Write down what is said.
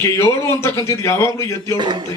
ಏಳು ಅಂತಕ್ಕಂಥದ್ದು ಯಾವಾಗಲೂ ಎದ್ದೇಳು ಅಂತ.